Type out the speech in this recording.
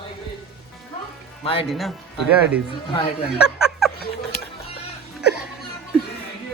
माझ्यासाठी ना? तुझ्यासाठीच. माझ्यासाठी.